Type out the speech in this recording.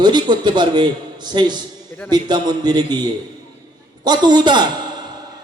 তৈরি করতে পারবে সেই বিদ্যা মন্দিরে গিয়ে। কত উদার।